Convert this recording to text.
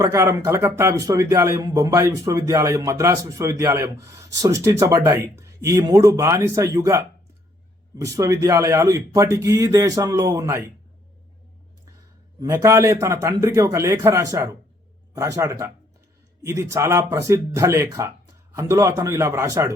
ప్రకారం కలకత్తా విశ్వవిద్యాలయం, బొంబాయి విశ్వవిద్యాలయం, మద్రాసు విశ్వవిద్యాలయం సృష్టించబడ్డాయి. ఈ మూడు బానిస యుగ విశ్వవిద్యాలయాలు ఇప్పటికీ దేశంలో ఉన్నాయి. మెకాలే తన తండ్రికి ఒక లేఖ రాశాడట. ఇది చాలా ప్రసిద్ధ లేఖ. అందులో అతను ఇలా వ్రాశాడు.